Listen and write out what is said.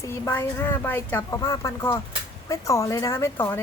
4 ใบ 5 ใบจับเอาผ้าพันคอไม่ต่อเลยนะคะ ไม่ต่อ